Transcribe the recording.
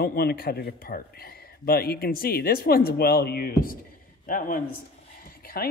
Don't want to cut it apart. But you can see this one's well used. That one's kind